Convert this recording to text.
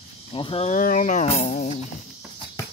Oh, hell no.